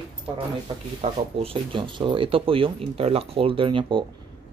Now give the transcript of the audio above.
Para may pakita ko po sa inyo. So ito po yung interlock holder niya po.